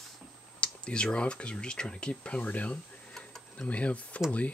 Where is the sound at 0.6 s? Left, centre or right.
Centre.